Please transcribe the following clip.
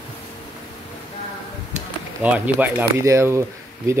Rồi, như vậy là video.